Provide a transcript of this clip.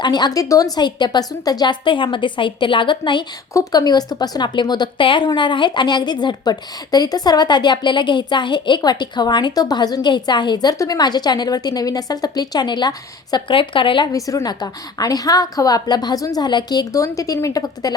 आणि अगदी दोन साहित्यापासून, तर जास्त ह्यामध्ये साहित्य लागत नाही, खूप कमी वस्तूपासून आपले मोदक तयार होणार आहेत आणि अगदी झटपट. तर इथं सर्वात आधी आपल्याला घ्यायचा आहे एक वाटी खवा आणि तो भाजून घ्यायचा आहे. जर तुम्ही माझ्या चॅनलवरती नवीन असाल तर प्लीज चॅनलला सबस्क्राईब करायला विसरू नका. आणि हा खवा आपला भाजून झाला की एक 2 ते 3 मिनटं फक्त त्याला.